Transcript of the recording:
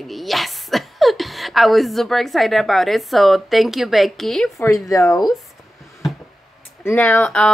Yes. I was super excited about it. So thank you, Becky, for those. Now,